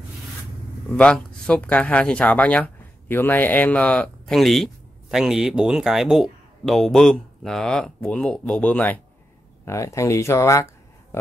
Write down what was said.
Vâng, shop K2 xin chào bác nhá. Thì hôm nay em thanh lý 4 cái bộ đầu bơm đó, 4 bộ đầu bơm này. Đấy, thanh lý cho bác.